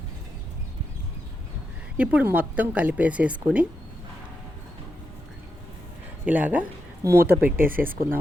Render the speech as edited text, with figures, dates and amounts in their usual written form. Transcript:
ఇప్పుడు మొత్తం కలిపేసేసుకుని ఇలాగా మూత పెట్టేసేసుకుందాం.